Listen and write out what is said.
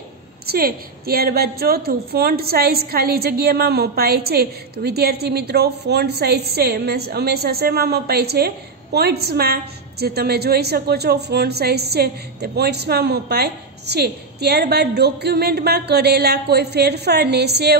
છે. ત્યારબાદ ચોથું, ફોન્ટ સાઇઝ ખાલી જગ્યામાં મપાય છે. તો વિદ્યાર્થી મિત્રો, ફોન્ટ સાઇઝ છે હંમેશા શેમાં મપાય છે? પોઈન્ટ્સમાં. જે તમે જોઈ શકો છો, ફોન્ટ સાઇઝ છે તે પોઈન્ટ્સમાં મપાય છે. ત્યારબાદ ડોક્યુમેન્ટમાં કરેલા કોઈ ફેરફારને સેવ